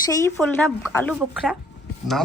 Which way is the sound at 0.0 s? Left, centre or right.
Centre.